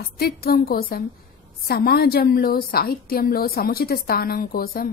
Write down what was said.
అస్తిత్వం కోసం, సమాజంలో సాహిత్యంలో సముచిత స్థానం కోసం.